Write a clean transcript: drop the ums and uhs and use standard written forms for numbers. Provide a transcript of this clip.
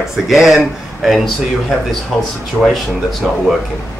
Again, and so you have this whole situation that's not working.